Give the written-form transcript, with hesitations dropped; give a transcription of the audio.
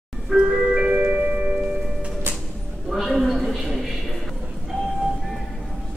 Уважаемые встречающие.